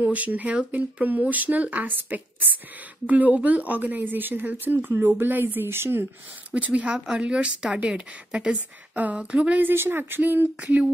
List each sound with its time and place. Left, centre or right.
0.0 s a woman's voice: right
6.5 s speech: right
8.9 s speech: right
9.6 s a woman's voice: right